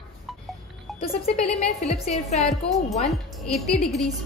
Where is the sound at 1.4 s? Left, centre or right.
Left.